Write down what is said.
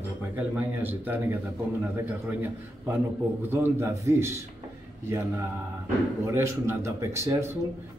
Ευρωπαϊκά λιμάνια ζητάνε για τα επόμενα 10 χρόνια πάνω από 80 δις για να μπορέσουν να ανταπεξέλθουν.